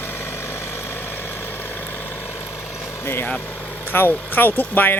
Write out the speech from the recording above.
นี่ครับ เข้าทุกใบ